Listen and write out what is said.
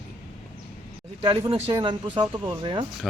اسیں Tally phone exchange Anandpur صاحب توں بول رہے ہاں۔